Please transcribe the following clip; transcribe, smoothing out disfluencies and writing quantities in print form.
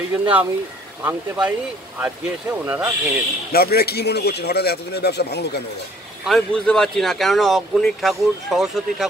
এই জন্য আমি ভাঙতে পারিনি, আজকে এসে ওনারা ভেঙে দিল। না, আপনারা কি মনে করছেন হঠাৎ এতদিনের ব্যবসা ভাঙলো কেন ওরা? আমি বুঝতে পারছি না, কেননা অগ্রণী ঠাকুর, সরস্বতী ঠাকুর।